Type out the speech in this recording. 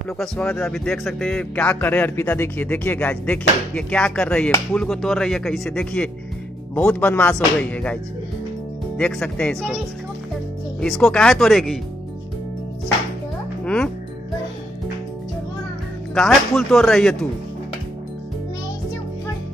आप लोग का स्वागत है। अभी देख सकते हैं क्या कर रहे हैं अर्पिता, देखिए देखिए गाइस, देखिए ये क्या कर रही है, फूल को तोड़ रही है कैसे, देखिए बहुत बदमाश हो गई है गाइस, देख सकते हैं इसको। इसको काहे तोड़ेगी? काहे फूल तोड़ रही है तू?